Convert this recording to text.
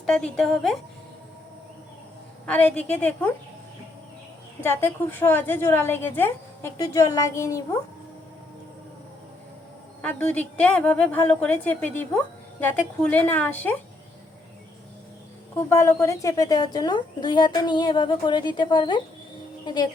দিতে হবে। আর এদিকে দেখুন, যাতে খুব সহজে জোড়া লেগে যায় একটু জল লাগিয়ে নিব। আর দুই দিকটা এভাবে ভালো করে চেপে দিব যাতে খুলে না আসে। খুব ভালো করে চেপে দেওয়ার জন্য দুই হাতে নিয়ে এভাবে করে দিতে পারবেন। দেখুন।